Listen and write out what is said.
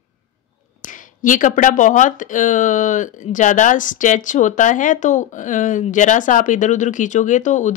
ये कपड़ा बहुत ज़्यादा स्ट्रेच होता है, तो ज़रा सा आप इधर उधर खींचोगे तो।